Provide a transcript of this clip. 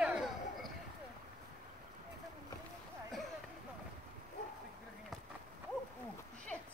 Shit.